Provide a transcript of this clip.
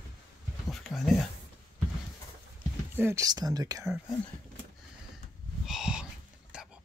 What have we got in here? Yeah, just standard caravan. Oh, that will